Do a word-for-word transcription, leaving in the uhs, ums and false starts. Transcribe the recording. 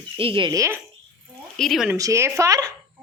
ಈಗ ಹೇಳಿ, ಇರಿ ಒಂದು ನಿಮಿಷ. A for?